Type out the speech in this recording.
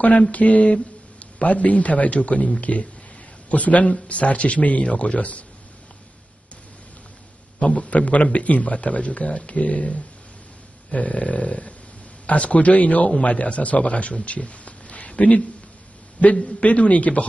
کنم که باید به این توجه کنیم که اصولا سرچشمه اینا کجاست. من فکر می‌کنم به این باید توجه کرد که از کجا اینا اومده، اصلا سابقه‌شون چیه. ببینید، بدون اینکه بخوام.